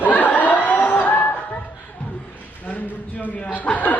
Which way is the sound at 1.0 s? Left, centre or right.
Left.